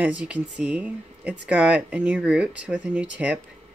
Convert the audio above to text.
As you can see, it's got a new root with a new tip.